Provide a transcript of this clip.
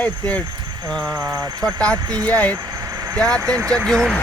आहेत ते छोटा हत्ती ही आहेत त्या त्यांच्या घेऊन.